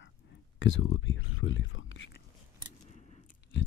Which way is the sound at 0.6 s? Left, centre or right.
Left.